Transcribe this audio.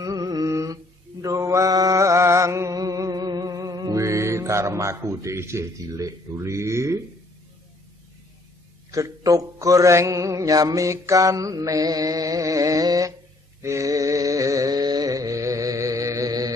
Doang. Kuwi karmaku isih cilik, Duli. Gethuk goreng nyamikane.